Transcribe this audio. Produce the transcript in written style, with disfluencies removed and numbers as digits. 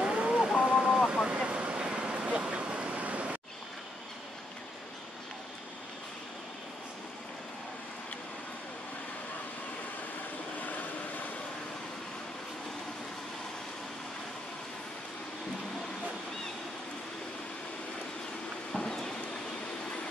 哇哇哇哇，好厉害！